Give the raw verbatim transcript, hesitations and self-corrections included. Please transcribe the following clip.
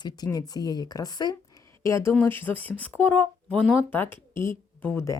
Цвітіння цієї краси. І я думаю, що зовсім скоро воно так і буде.